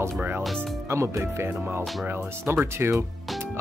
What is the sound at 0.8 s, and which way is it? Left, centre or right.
Speech, right.